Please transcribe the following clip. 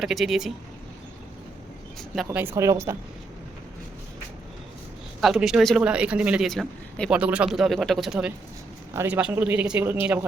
কেচে দিয়েছি। দেখো গাইস ঘরের অবস্থা। কালকে বৃষ্টি হয়েছিল বলে এখান দিয়ে মেলে দিয়েছিলাম। এই পর্দাগুলো সব ধুতে হবে, ঘরটা গোছাতে হবে। আর এই যে বাসনগুলো ধুয়ে রেখেছি, এগুলো নিয়ে যাবো।